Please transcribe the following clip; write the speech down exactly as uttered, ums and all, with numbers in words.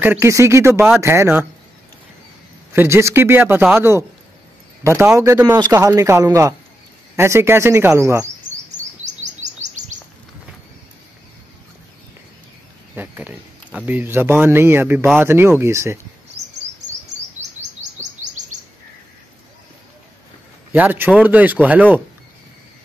आखिर किसी की तो बात है ना, फिर जिसकी भी है बता दो, बताओगे तो मैं उसका हल निकालूंगा, ऐसे कैसे निकालूंगा? क्या करें, अभी जबान नहीं है, अभी बात नहीं होगी इससे। यार छोड़ दो इसको। हेलो।